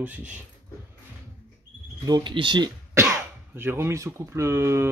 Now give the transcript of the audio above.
Aussi. Donc ici, j'ai remis ce couple.